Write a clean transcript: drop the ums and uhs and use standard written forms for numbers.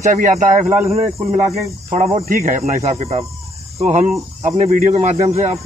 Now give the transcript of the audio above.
भी आता है। फिलहाल इसमें कुल मिला के थोड़ा बहुत ठीक है अपना हिसाब किताब। तो हम अपने वीडियो के माध्यम से आप।